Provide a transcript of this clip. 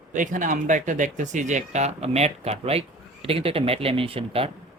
তো এখানে আমরা একটা দেখতেছি যে একটা mat card, right? এটা কিন্তু একটা mat lamination card.